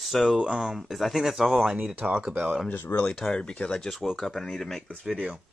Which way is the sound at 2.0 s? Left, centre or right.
Right.